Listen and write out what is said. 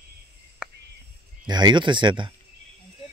야, 이것도 세다.